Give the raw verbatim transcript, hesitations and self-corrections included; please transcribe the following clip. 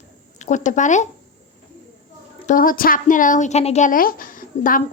করতে পারে। তো হচ্ছে আপনারা ওইখানে গেলে দাম।